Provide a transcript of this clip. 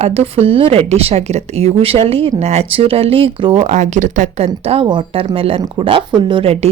ಅದು full reddish ಆಗಿರುತ್ತೆ. Usually naturally grow ಆಗಿರ್ತಕ್ಕಂಥ ವಾಟರ್ ಮೆಲನ್ ಕೂಡ ಫುಲ್ಲು ರೆಡ್ಡಿಶ್.